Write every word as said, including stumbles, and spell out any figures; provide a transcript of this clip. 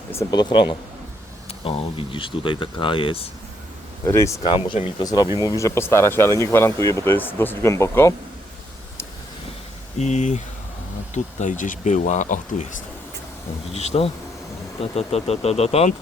Jestem pod ochroną. O, widzisz, tutaj taka jest ryska. Może mi to zrobi. Mówi, że postara się, ale nie gwarantuję, bo to jest dosyć głęboko. I tutaj gdzieś była. O, tu jest. O, widzisz to? To, to, to, to, to dotąd.